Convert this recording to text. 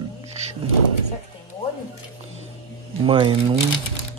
Será que tem molho? Mãe, não.